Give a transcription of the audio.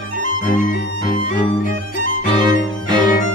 (no speech)